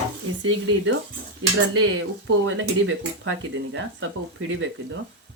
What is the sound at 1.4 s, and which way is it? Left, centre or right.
Speech, right.